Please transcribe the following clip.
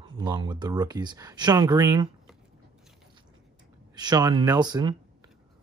Along with the rookies. Sean Green, Sean Nelson.